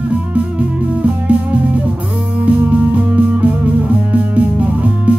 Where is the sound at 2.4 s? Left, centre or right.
Right.